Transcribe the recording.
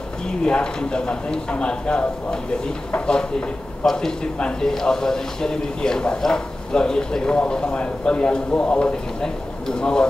ती रिहाब सेन्टरमा चाहिँ समाजका अलिकति प्रतिष्ठित मान्छे अथवा चाहिँ सेलिब्रिटीहरूबाट ल यस्तै हो, अब तपाईँहरू गरिहाल्नुभयो, अबदेखि चाहिँ यो नगर्नु।